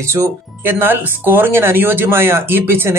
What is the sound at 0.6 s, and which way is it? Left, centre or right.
Speech, right.